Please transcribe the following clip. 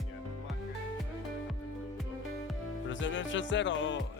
Nie. Marker i zamienimy tamten duży domek. Rozumiem, że zero.